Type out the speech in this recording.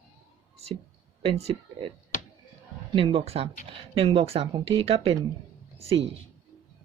10เป็น11 1บวก3 1บวก3คงที่ก็เป็น4